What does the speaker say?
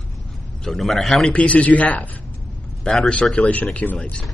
So no matter how many pieces you have, boundary circulation accumulates.